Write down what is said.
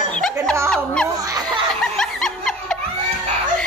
Kadamo.